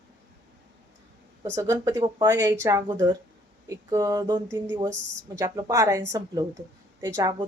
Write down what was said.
कसं गणपती बाप्पा यायच्या अगोदर एक 2-3 दिवस म्हणजे आपलं पारायण संपलं होतं. त्याच्या अगोदर.